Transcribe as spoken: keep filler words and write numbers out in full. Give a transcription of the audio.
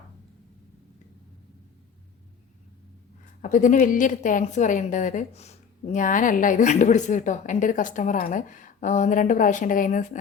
അപ്പോൾ ഇതിന് വലിയൊരു thanks പറയേണ്ടത് ഞാനല്ല ഇത് കണ്ടുപിടിച്ചത് കേട്ടോ, എന്റെ ഒരു കസ്റ്റമറാണ്. ഒന്ന് രണ്ട് പ്രാവശ്യം എന്റെ കയ്യിൽ നിന്ന്.